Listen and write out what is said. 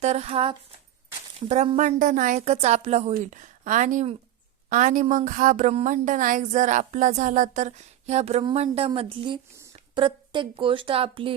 तर हा ब्रह्मांड नायकच आपला होईल. आणि मग हा ब्रह्मांड नायक जर आपला झाला तर ह्या ब्रह्मांडामधली प्रत्येक गोष्ट आपली.